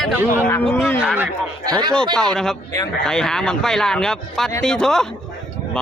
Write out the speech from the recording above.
6 โล 9 นะครับ ใส่หางบั้งไฟล้านครับ ปัดติโถ